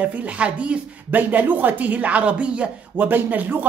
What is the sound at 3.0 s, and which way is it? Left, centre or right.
Speech, right.